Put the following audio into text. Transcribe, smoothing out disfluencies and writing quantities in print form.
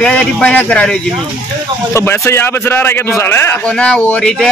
तो वैसे यहाँ बच रहा है क्या तू साले? को ना वो रीते।